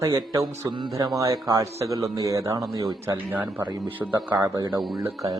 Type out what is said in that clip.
ഏറ്റവും സുന്ദരമായ കാഴ്ചകളിലൊന്ന് ഏതാണെന്ന് ചോദിച്ചാൽ ഞാൻ പറയും വിശുദ്ധ കഅബയുടെ ഉള്ളിൽ കയറി.